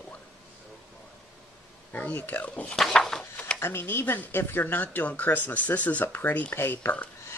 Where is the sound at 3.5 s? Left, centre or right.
Left.